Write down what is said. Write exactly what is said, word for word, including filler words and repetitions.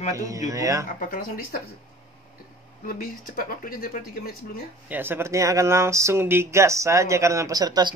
lima tujuh, ya. Apakah langsung di start lebih cepat waktunya daripada tiga menit sebelumnya? Ya, sepertinya akan langsung digas saja karena peserta.